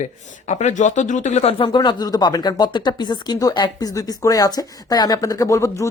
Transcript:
আপনারা যত দ্রুত এগুলো কনফার্ম করবেন তত দ্রুত পাবেন, কারণ প্রত্যেকটা পিসেস কিন্তু এক পিস দুই পিস করে আছে। তাই আমি আপনাদেরকে বলবো দ্রুত।